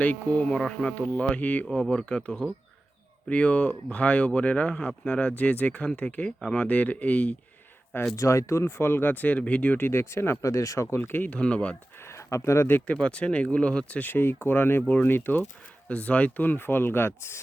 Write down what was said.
আলাইকুম রহমতুল্লাহি ওবরকাতুহ। প্রিয় ভাই ও বোনেরা, আপনারা যে যেখান থেকে আমাদের এই জয়তুন ফল গাছের ভিডিওটি দেখছেন, আপনাদের সকলকেই ধন্যবাদ। আপনারা দেখতে পাচ্ছেন এগুলো হচ্ছে সেই কোরআনে বর্ণিত জয়তুন ফল গাছ।